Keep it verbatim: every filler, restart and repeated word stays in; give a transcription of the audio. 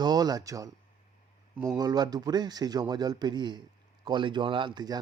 জল আর জল। মঙ্গলবার দুপুরে সেই জমা জল পেরিয়ে কলে জল আনতে যান।